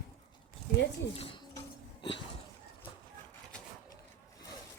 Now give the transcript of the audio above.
পেয়েছিস?